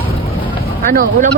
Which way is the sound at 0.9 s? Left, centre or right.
Right.